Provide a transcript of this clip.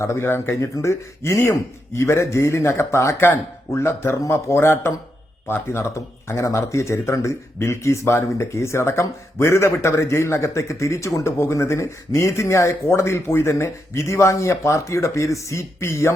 തടവിലിടാൻ കഴിഞ്ഞിട്ടുണ്ട്. ഇനിയും ഇവരെ ജയിലിനകത്താക്കാൻ ഉള്ള ധർമ്മ പോരാട്ടം പാർട്ടി നടത്തും. അങ്ങനെ നടത്തിയ ചരിത്രമുണ്ട്. ബിൽക്കീസ് ബാനുവിന്റെ കേസിലടക്കം വെറുതെ വിട്ടവരെ ജയിലിനകത്തേക്ക് തിരിച്ചു കൊണ്ടുപോകുന്നതിന് നീതിന്യായ കോടതിയിൽ പോയി തന്നെ വിധി വാങ്ങിയ പാർട്ടിയുടെ പേര് CPM.